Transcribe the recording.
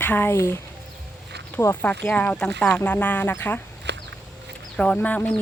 ไทย ถั่วฝักยาวต่างๆ นานานะคะ ร้อนมากไม่มี